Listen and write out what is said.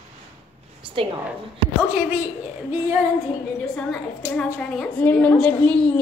Stäng av. Okej, vi gör en till video sen efter den här träningen. Så vi hörs Nej, men det då. Blir.